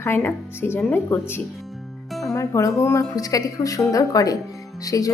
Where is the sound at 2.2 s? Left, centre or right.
Left.